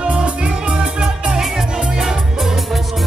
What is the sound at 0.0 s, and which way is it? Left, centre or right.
Music, right.